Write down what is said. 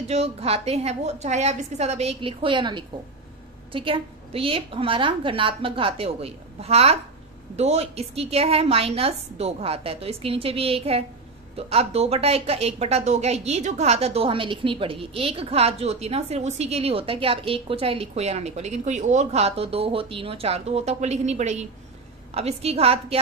जो घातें हैं वो चाहे आप इसके साथ अब एक लिखो या ना लिखो, ठीक है। तो ये हमारा घनात्मक घातें हो गई। भाग 2 इसकी क्या है, -2 घात है, तो इसके नीचे भी 1 है, तो अब 2/1 का 1/2 गया। ये जो घात है 2 हमें लिखनी पड़ेगी। एक घात जो होती है ना सिर्फ उसी के लिए होता है कि आप एक को चाहे लिखो या ना लिखो, लेकिन कोई और घात हो, 2 हो, 3 हो, 4 तो वो तो आपको लिखनी पड़ेगी। अब इसकी घात क्या